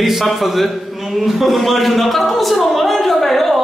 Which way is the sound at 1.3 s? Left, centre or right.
Centre.